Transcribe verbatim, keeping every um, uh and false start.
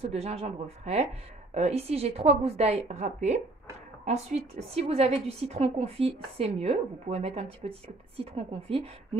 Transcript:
De gingembre frais. Euh, ici, j'ai trois gousses d'ail râpées. Ensuite, si vous avez du citron confit, c'est mieux. Vous pouvez mettre un petit peu de citron confit.